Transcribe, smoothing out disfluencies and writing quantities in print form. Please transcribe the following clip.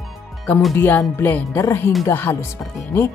Kemudian blender hingga halus seperti ini.